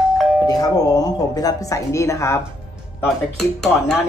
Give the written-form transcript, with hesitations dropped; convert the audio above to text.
สวัสดีครับผมพิรัตน์พิสายอินดี้นะครับ ต่อจากคลิปก่อนหน้า